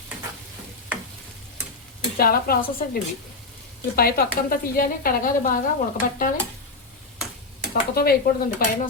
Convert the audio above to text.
ఇది చాలా ప్రాసెస్ అండి. ఇది పై తొక్కంతా తీయాలి, కడగాలి, బాగా ఉడకబెట్టాలి. తొక్కతో వేయకూడదండి, పైన.